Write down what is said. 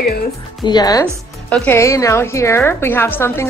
Yes. Okay, now here we have something.